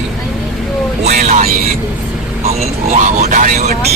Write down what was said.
ဝင်လာရင်ဟိုဟာပေါ့ဒါတွေကိုအတီး။